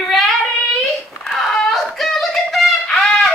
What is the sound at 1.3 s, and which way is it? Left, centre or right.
Music, centre.